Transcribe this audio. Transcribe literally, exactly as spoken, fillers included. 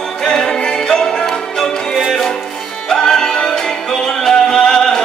Mujer que yo tanto quiero, para dormir con la mano.